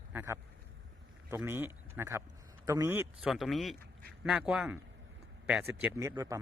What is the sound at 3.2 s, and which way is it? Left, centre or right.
A man's voice, centre.